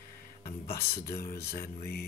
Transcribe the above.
ambassadors, and we